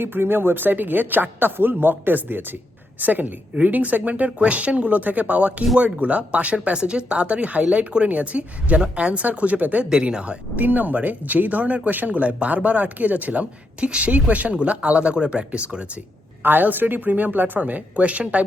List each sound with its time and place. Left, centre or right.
0.0 s speech: right
4.3 s speech: right
9.9 s speech: centre
10.5 s speech: right
16.4 s speech: right